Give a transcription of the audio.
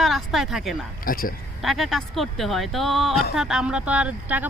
রাস্তায় থাকে না। আচ্ছা, টাকা কাজ করতে হয়, তো অর্থাৎ আমরা তো আর টাকা।